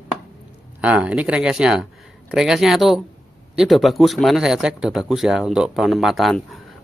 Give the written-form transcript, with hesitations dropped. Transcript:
Nah, ini crankcase-nya. Crankcase-nya itu ini udah bagus, kemarin saya cek udah bagus ya untuk penempatan.